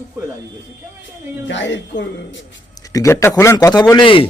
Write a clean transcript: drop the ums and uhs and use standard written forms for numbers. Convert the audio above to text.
একটু গেটটা খোলেন, কথা বলি।